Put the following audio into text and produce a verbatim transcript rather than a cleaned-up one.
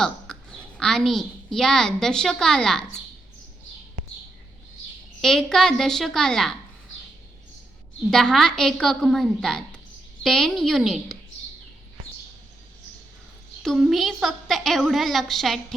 आणि या दशकालाच एका दशकाला दहा एकक म्हणतात, टेन युनिट. तुम्ही फक्त एवढं लक्षात.